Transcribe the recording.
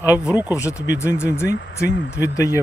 А в руку вже тобі дзинь-дзинь-дзинь, дзинь віддає.